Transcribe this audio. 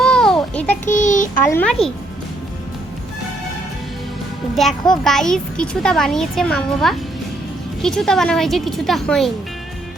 ও, এটা কি আলমারি? দেখো গাইস, কিছুটা বানিয়েছে মা বাবা, কিছুটা বানা হয়েছে, কিছুটা হয়নি।